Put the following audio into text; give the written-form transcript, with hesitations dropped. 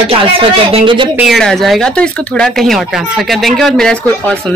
Transfer कर देंगे, जब पेड़ आ जाएगा तो इसको थोड़ा कहीं और ट्रांसफर कर देंगे और मेरा इसको और सुंदर।